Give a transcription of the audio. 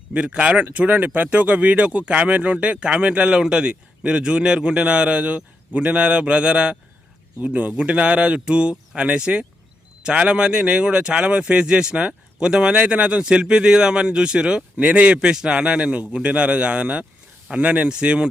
మీరు కావాలంటే చూడండి, ప్రతి ఒక్క వీడియోకు కామెంట్లు ఉంటే కామెంట్లలో ఉంటుంది, మీరు జూనియర్ గుంటి నాగరాజు, గుంటి నాగరాజు బ్రదరా, గుంటి నాగరాజు 2 అనేసి చాలామంది. నేను కూడా చాలామంది ఫేస్ చేసిన. కొంతమంది అయితే నాతో సెల్ఫీ దిగుదామని చూసిర్రు. నేనే చెప్పేసిన, అన్న నేను గుంటి నాగరాజు కాదన్నా, అన్న నేను సేమ్.